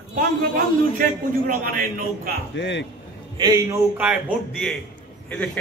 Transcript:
বঙ্গবন্ধু শেখ মুজিবুর রহমানের নৌকা। এই নৌকায় ভোট দিয়ে এদেশে।